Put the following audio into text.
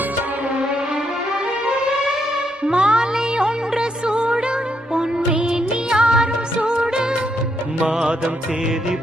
மாலை ஒன்று சூடு, பொன்மேனி யாரும் சூடு. மாதம் தேதி.